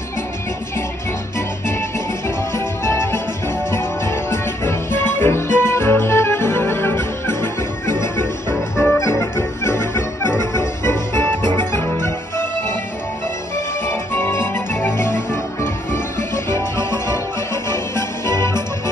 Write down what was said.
(no speech)